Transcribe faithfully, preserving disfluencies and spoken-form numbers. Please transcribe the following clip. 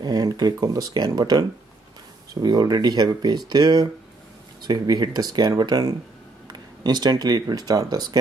And click on the scan button. So we already have a page there. So if we hit the scan button, instantly it will start the scan.